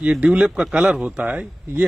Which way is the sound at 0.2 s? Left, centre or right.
Right.